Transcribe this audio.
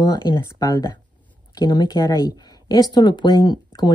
En la espalda, que no me quedara ahí. Esto lo pueden, como